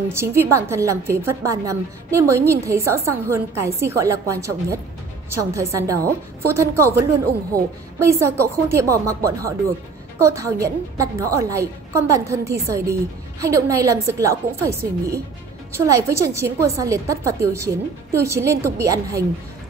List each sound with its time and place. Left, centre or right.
0.1 s a woman's voice: centre